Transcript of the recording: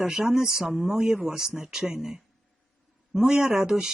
Powtarzane są moje własne czyny. Moja radość.